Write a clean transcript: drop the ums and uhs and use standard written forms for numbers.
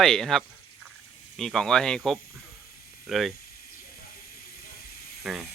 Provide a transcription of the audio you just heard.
นะครับ มีกล่องอ้อยให้ครบ เลย นี่